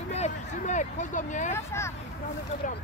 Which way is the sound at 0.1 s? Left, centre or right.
Left.